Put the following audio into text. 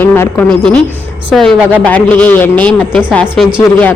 ಮಾಡ್ಕೊಂಡಿದ್ದೀನಿ. ಸೊ ಇವಾಗ ಬಾಣಲಿಗೆ ಎಣ್ಣೆ ಮತ್ತು ಸಾಸಿವೆ, ಜೀರಿಗೆ.